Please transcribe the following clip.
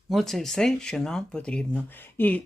Оце все, що нам потрібно. І